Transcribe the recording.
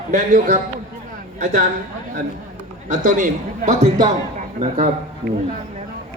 แมนยูครับ อาจารย์อันตัวนี้บ่ถูกต้องนะครับ